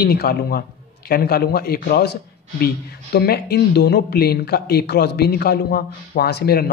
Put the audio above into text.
निकालूंगा। क्या निकालूंगा? ए क्रॉस बी। तो मैं इन दोनों प्लेन का ए क्रॉस बी निकालूंगा, वहाँ से मेरा।